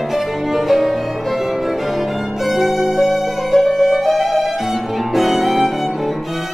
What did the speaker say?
(no speech)